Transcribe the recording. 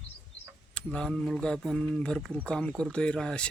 लहान मुलगा पण भरपूर काम करतोय.